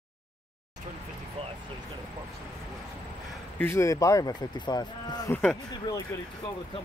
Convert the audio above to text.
Turning 55, so he's going to park some 40. Usually they buy them at 55. No, he did really good. He took over the company.